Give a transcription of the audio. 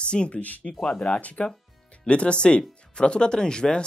Simples e quadrática. Letra C, fratura transversa.